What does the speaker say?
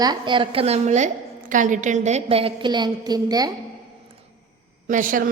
ഇറക്കം നമ്മൾ കണ്ടിട്ടുണ്ട്. Back ലെങ്ത്തിന്റെ measurement.